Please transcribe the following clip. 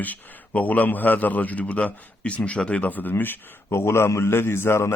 Ve gulamu hâzer raculi burada ism işarete idafe edilmiş. Ve gulamullezî zârana.